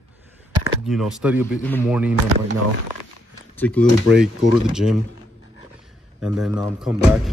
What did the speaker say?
You know, study a bit in the morning, and right now take a little break, go to the gym, and then come back.